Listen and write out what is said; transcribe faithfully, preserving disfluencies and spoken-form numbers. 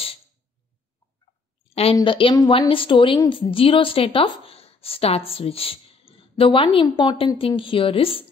And M one is storing zero state of start switch. The one important thing here is